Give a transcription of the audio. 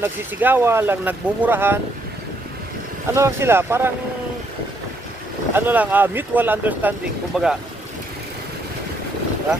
Nagsisigawan, walang nagmumurahan. Ano lang sila, parang ano lang, mutual understanding, kumbaga. Ha?